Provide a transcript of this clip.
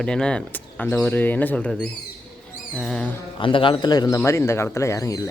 But என்ன அந்த ஒரு என்ன சொல்கிறது, அந்த காலத்தில் இருந்த மாதிரி இந்த காலத்தில் யாரும் இல்லை.